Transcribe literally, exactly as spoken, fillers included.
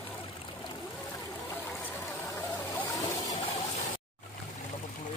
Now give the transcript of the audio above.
delapan puluh.